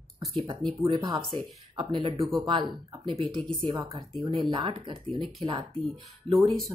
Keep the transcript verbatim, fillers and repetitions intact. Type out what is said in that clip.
उसकी पत्नी पूरे भाव से अपने लड्डू गोपाल, अपने बेटे की सेवा करती, उन्हें लाड करती, उन्हें खिलाती, लोरी।